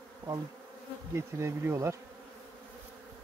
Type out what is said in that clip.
Bal getirebiliyorlar.